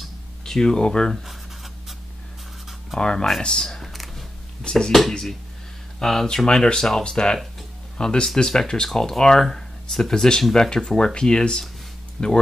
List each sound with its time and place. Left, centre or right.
0.5 s speech: centre
1.1 s writing: centre
3.0 s speech: left
5.9 s speech: centre